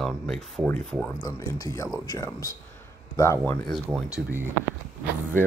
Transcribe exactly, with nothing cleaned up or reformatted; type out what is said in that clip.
Make forty-four of them into yellow gems. That one is going to be very